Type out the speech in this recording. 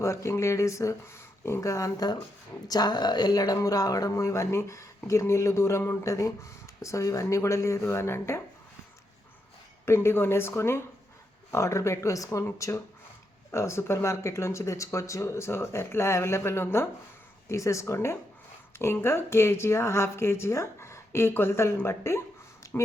Working ladies ఇంకా అంత వెళ్ళడము రావడము ఇవన్నీ, గిర్నీళ్ళు దూరం ఉంటుంది. సో ఇవన్నీ కూడా లేదు అని అంటే పిండి కొనేసుకొని ఆర్డర్ పెట్టుకోవచ్చు, సూపర్ మార్కెట్లోంచి తెచ్చుకోవచ్చు. సో ఎట్లా అవైలబుల్ ఉందో తీసేసుకోండి. ఇంకా కేజీయా హాఫ్ కేజీయా ఈ కొలతలను బట్టి.